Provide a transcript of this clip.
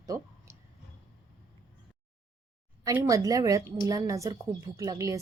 आणि मधल्या वेळात मुलांना जर खूप भूक लागली.